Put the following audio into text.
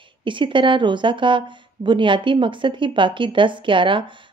इसी तरह रोज़ा का बुनियादी मकसद ही बाकी 10-11।